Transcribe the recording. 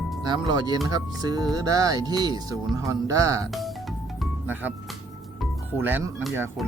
น้ำหล่อเย็นนะครับ ซื้อได้ที่ศูนย์ Honda นะครับ coolant น้ำยาคู